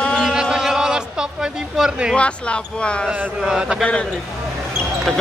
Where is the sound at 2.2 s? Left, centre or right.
Centre.